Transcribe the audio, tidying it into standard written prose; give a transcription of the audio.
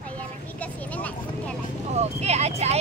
Saya lagi ke sini naik kuda lagi. Oke, aja.